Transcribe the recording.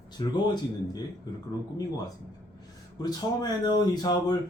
즐거워지는 게 그런 꿈인 것 같습니다. 그리고 처음에는 이 사업을